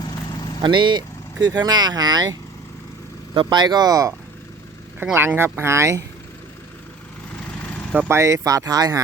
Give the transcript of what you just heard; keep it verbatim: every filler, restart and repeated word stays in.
อันนี้คือข้างหน้าหาย ต่อไปก็ ข้างหลังครับหาย ต่อไปฝาท้ายหาย